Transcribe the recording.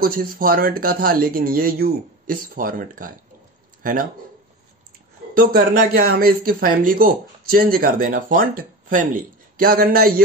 कुछ इस फॉर्मेट का था, लेकिन ये यू इस फॉर्मेट का है, है ना। तो करना क्या है, हमें इसकी फैमिली को चेंज कर देना, फॉन्ट फैमिली। क्या करना है, ये।